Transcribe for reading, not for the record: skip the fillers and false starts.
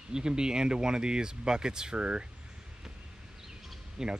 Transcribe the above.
You can be into one of these buckets for, you know,